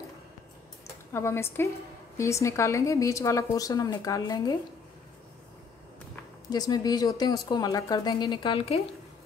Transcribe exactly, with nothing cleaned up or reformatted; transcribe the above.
अब हम इसके पीस निकालेंगे, बीच वाला पोर्शन हम निकाल लेंगे, जिसमें बीज होते हैं उसको हम अलग कर देंगे निकाल के।